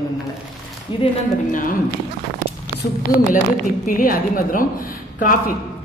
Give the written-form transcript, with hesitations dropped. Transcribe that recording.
இது என்னன்னு பார்த்தீங்கன்னா சுக்கு, மிளகு, திப்பிலி, அதிமதுரம், காஃபி.